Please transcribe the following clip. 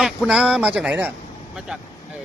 คุณน้ามาจากไหนเนี่ย มาจาก